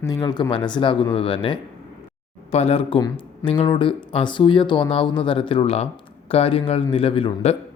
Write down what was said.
നിങ്ങൾക്ക് മനസ്സിലാകുന്നത് തന്നെ. പലർക്കും നിങ്ങളോട് അസൂയ തോന്നാവുന്ന തരത്തിലുള്ള കാര്യങ്ങൾ നിലവിലുണ്ട്.